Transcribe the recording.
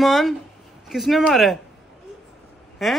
मान किसने मारा है? हैं?